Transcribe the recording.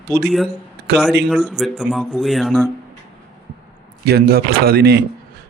പുതിയ കാര്യങ്ങൾ വ്യക്തമാക്കുകയാണ്. ഗംഗാപ്രസാദിനെ.